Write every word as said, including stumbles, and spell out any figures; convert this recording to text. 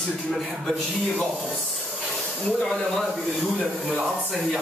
كل من حبكجية بعطس. مو العلماء بيقولوا لك انه العطسه هي.